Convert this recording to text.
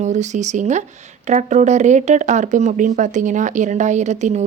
100 சிசிங்க. டிராக்டரோட rated RPM அப்படின்னு பார்த்தீங்கன்னா 2100.